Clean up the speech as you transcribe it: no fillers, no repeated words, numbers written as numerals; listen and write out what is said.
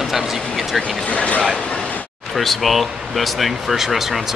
Sometimes you can get turkey and it's really dry. First of all, best thing, first restaurant.